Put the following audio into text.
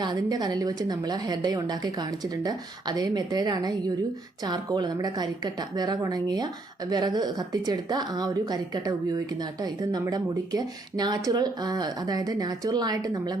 അതിന്റെ കനൽ വെച്ച് നമ്മൾ ഹെയർ ഡൈ ഉണ്ടാക്കി കാണിച്ചിട്ടുണ്ട്. അതേ മെത്തേഡാണ് ഈ ഒരു ചാർക്കോൾ, നമ്മുടെ കരിക്കട്ട, വിറകുണങ്ങിയ വിറക് കത്തിച്ചെടുത്ത ആ ഒരു കരിക്കട്ട ഉപയോഗിക്കുന്നത് കേട്ടോ. ഇത് നമ്മുടെ മുടിക്ക് നാച്ചുറൽ, അതായത് നാച്ചുറലായിട്ട് നമ്മളെ